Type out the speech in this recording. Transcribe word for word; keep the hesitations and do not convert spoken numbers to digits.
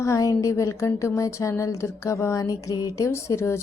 Hi అండి, welcome to my channel Durga Bhavani Creatives. ఈరోజు.